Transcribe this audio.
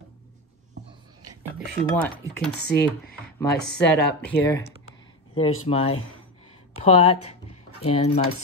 And if you want, you can see my setup here. There's my pot and my